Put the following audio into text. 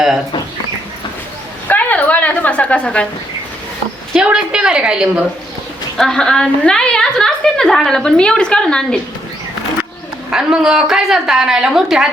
काय झालं वाडा तुम्हाला सकाळ सकाळ? एवढेच निघाले काय लिंब? नाही, अजून असतील ना झाडाला, पण मी एवढीच काढून आणली. आणि मग काय झालं आणायला मोठी?